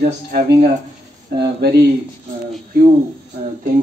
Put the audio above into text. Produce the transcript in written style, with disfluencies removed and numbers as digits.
Just having a very few things.